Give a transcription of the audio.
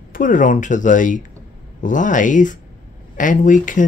Put it onto the lathe and we can